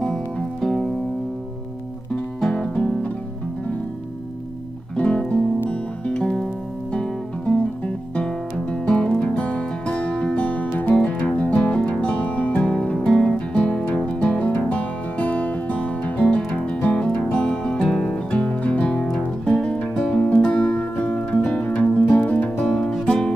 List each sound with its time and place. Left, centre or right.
0.0 s music: centre
2.5 s music: left
4.9 s music: left
6.2 s music: centre
6.9 s music: left
13.2 s guitar: left
14.0 s music: left
18.1 s music: left
19.0 s music: centre
22.7 s music: centre